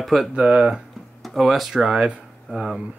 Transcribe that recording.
I put the OS drive.